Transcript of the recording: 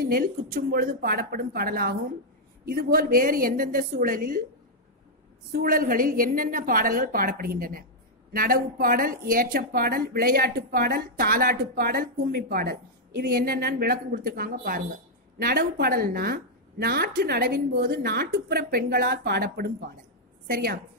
நெல் குற்றும் பொழுது பாடப்படும் பாடலாகும். இதுபோல் வேறு எந்தெந்த சூழல்களில் என்னென்ன பாடல்கள் பாடப்படுகின்றன? நடவு பாடல், ஏற்ற பாடல், விளையாட்டு பாடல், தாலாட்டு பாடல், கும்மி பாடல். இது என்னென்னு விளக்கம் கொடுத்துருக்காங்க பாருங்க. நடவு பாடல்னா நாற்று நடவின் போது நாட்டுப்புற பெண்களால் பாடப்படும் பாடல். சரியா?